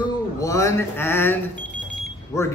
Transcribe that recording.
1, and we're